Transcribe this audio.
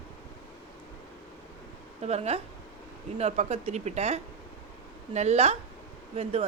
இதை பாருங்கள், இன்னொரு பக்கம் திருப்பிட்டேன். நல்லா வெந்து.